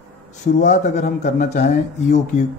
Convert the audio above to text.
शुरुआत अगर हम करना चाहें EOQ।